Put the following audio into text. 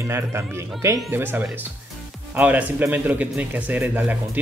También, ¿ok? Debes saber eso. Ahora simplemente lo que tienes que hacer es darle a continuar.